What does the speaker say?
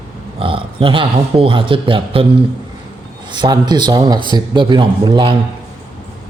แนวทางของปู578เพิ่น ฟันที่สองหลักสิบด้วยพี่น้องบนล่าง